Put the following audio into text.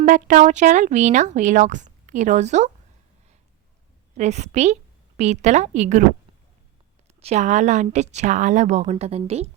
Back to our channel Veena vlogs. ఈరోజు recipe పీతల ఇగురు. చాలా అంటే చాలా బాగుంటుందండి.